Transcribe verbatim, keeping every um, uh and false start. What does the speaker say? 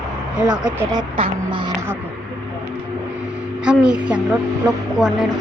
แล้วเราก็จะได้ตังค์มานะครับผม ถ้ามีเสียงรถรบกวนด้วยนะ